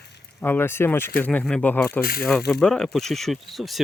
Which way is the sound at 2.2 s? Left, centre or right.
Centre.